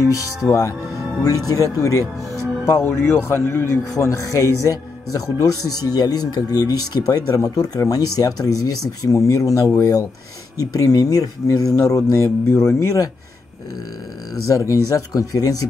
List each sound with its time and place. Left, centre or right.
0.0 s speech: left
4.0 s speech: left
14.5 s speech: left